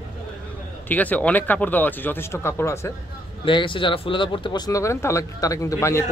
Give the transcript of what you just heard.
ঠিক আছে, অনেক কাপড় দেওয়া আছে, যথেষ্ট কাপড় আছে। দেখা গেছে যারা ফুলাতা পরতে পছন্দ করেন তারা কিন্তু বানিয়ে।